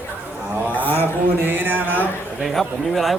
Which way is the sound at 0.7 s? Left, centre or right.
Left.